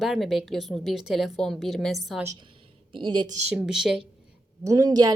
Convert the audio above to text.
Mi bekliyorsunuz? Bir telefon, bir mesaj, bir iletişim, bir şey. Bunun